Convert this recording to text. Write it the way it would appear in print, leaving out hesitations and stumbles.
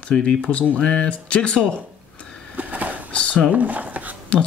3D puzzle, Jigsaw. So let's